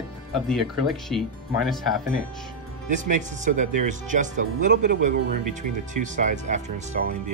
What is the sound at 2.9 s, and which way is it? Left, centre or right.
Speech, centre.